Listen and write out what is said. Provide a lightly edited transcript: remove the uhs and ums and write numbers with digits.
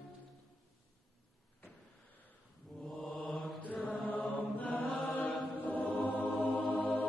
Walk down that